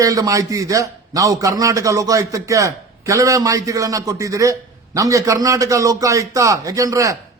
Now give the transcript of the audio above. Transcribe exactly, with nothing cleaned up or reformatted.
ಮಾಹಿತಿ ಇದೆ. ನಾವು ಕರ್ನಾಟಕ ಲೋಕಾಯುಕ್ತಕ್ಕೆ ಕೆಲವೇ ಮಾಹಿತಿಗಳನ್ನ ಕೊಟ್ಟಿದ್ದೀರಿ. ನಮಗೆ ಕರ್ನಾಟಕ ಲೋಕಾಯುಕ್ತ, ಯಾಕೆಂದ್ರೆ.